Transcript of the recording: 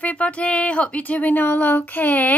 Everybody, hope you're doing all okay.